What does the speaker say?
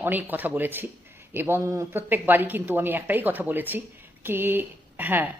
অনেক কথা বলেছি এবং প্রত্যেকবারই কিন্তু আমি একটাই কথা বলেছি কি, হ্যাঁ।